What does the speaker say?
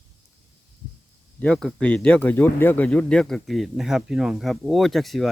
เดี๋ยวก็กรีดเดี๋ยวก็หยุดเดี๋ยวก็หยุดเดี๋ยวก็กรีดนะครับ พี่น้องครับโอ้จักสิว่า